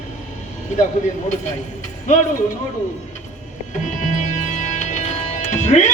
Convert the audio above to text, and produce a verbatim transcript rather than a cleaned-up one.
ಇದ ಹುಲಿ ನೋಡು ತಾಯಿ, ನೋಡು ನೋಡು. ಶ್ರೀ.